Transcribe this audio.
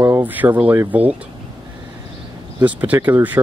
Chevrolet Volt. This particular